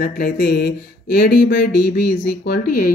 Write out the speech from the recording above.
నట్లయితే AD by DB is equal to.